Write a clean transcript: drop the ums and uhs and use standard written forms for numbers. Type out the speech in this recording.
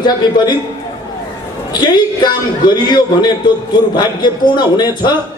विपरीत केही काम गरियो भने त्यो दुर्भाग्यपूर्ण हुनेछ।